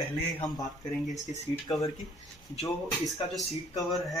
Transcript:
पहले हम बात करेंगे इसके सीट कवर की। जो इसका जो सीट कवर है।